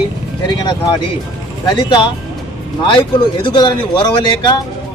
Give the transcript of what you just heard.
జరిగిన దాడి దళిత నాయకులు ఎదుగుదలని ఓరవలేక.